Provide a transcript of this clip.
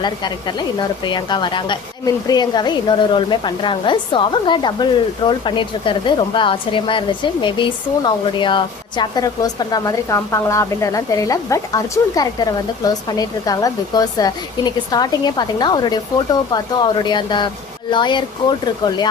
மலர் கேரக்டர்ல இன்னொரு பிரியங்கா வராங்க. ஐ மீன் பிரியங்காவே இன்னொரு ரோலுமே பண்றாங்க. ஸோ அவங்க டபுள் ரோல் பண்ணிட்டு இருக்கிறது ரொம்ப ஆச்சரியமா இருந்துச்சு. மேபி சூன் அவங்களுடைய சாப்டரை க்ளோஸ் பண்ற மாதிரி காமிப்பாங்களா அப்படின்றதெல்லாம் தெரியல. பட் அர்ஜுன் கேரக்டரை வந்து க்ளோஸ் பண்ணிட்டு இருக்காங்க. Because இன்னைக்கு ஸ்டார்டிங்கே பார்த்தீங்கன்னா அவருடைய ஃபோட்டோவை பார்த்தோம், அவருடைய அந்த லாயர் கோட் இருக்கும் இல்லையா,